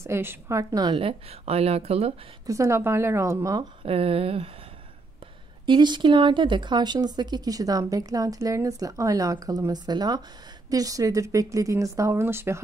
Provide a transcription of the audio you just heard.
Eş, partnerle alakalı güzel haberler alma, İlişkilerde de karşınızdaki kişiden beklentilerinizle alakalı mesela bir süredir beklediğiniz davranış ve